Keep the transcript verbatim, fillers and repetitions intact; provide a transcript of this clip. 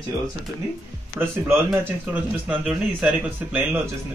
చేయవలసి ఉంటుంది. ఇప్పుడు వచ్చి బ్లౌజ్ మ్యాచింగ్స్ కూడా చూపిస్తున్నాను చూడండి. ఈ శారీకి వచ్చి ప్లెయిన్ లో వచ్చేసింది.